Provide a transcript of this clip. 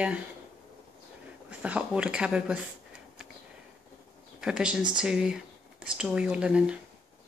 With the hot water cupboard with provisions to store your linen.